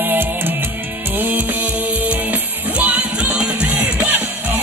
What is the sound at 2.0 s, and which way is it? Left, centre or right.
Music, right.